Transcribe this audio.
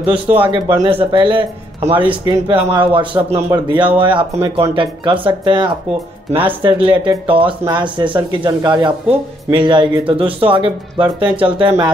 दोस्तों आगे बढ़ने से पहले हमारी स्क्रीन पे हमारा व्हाट्सअप नंबर दिया हुआ है, आप हमें कांटेक्ट कर सकते हैं। आपको मैच से related toss, match, session की जानकारी आपको मिल जाएगी। तो दोस्तों आगे बढ़ते हैं, चलते हैं मैच।